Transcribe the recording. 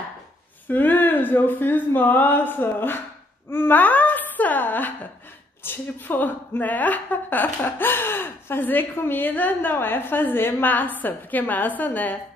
Fiz, eu fiz massa. Massa! Tipo, né? Fazer comida não é fazer massa, porque massa, né?